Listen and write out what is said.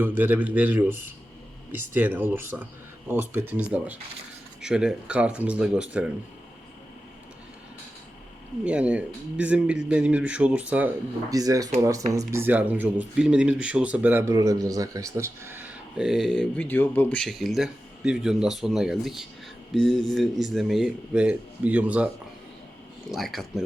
Veriyoruz. İsteyen olursa. Mousepad'imiz de var. Şöyle kartımızı da gösterelim. Yani bizim bilmediğimiz bir şey olursa bize sorarsanız biz yardımcı oluruz. Bilmediğimiz bir şey olursa beraber öğrenebiliriz arkadaşlar. Video bu şekilde. Bir videonun daha sonuna geldik. Bizi izlemeyi ve videomuza like atmayı